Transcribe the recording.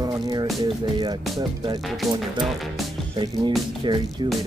On here is a clip that will go on your belt that you can use to carry 2 liter.